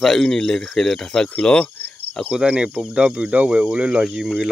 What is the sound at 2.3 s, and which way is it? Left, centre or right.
Speech, centre.